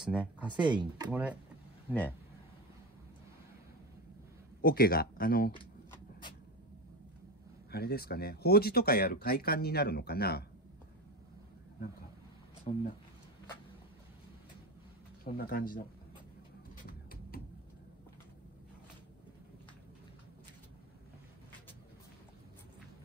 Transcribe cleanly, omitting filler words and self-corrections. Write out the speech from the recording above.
すね。火星院、これ、ね、桶が、あれですかね、法事とかやる会館になるのかな。なんか、そんな感じの。